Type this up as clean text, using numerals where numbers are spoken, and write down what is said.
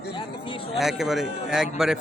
একেবারে একবারে।